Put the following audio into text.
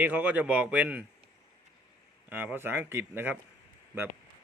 นี่เขาก็จะบอกเป็น ภาษาอังกฤษนะครับ แบบ